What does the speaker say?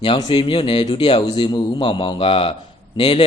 ညောင်ရွှေမြို့နယ် ဒုတိယဦးစီးမှူး ဦးမောင်မောင်က နယ်လှ